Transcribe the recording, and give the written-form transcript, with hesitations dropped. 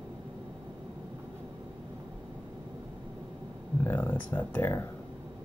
No, that's not there.